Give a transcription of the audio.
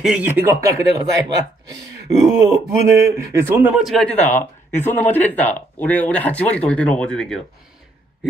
ギリギリ合格でございます。うお、ぶねえ。そんな間違えてた？そんな間違えてた？俺8割取れてる思っててんけど。